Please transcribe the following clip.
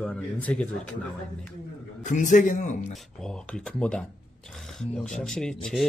좋아하는 은색에도 이렇게 나와 있네요. 금색에는 없나요? 그리고 금모단. 역시 확실히 제